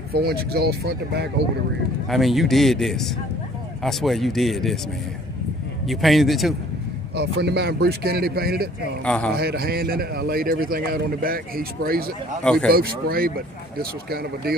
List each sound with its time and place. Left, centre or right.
0.1 s a man's voice: right
2.0 s a man's voice: centre
5.9 s a man's voice: centre
7.2 s a man's voice: right
9.0 s a man's voice: centre
9.4 s a man's voice: right
12.4 s a man's voice: centre
12.7 s a man's voice: right